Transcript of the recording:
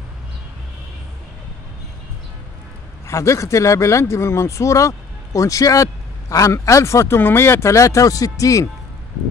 حديقة الهابيلاند بالمنصورة أنشئت عام 1863.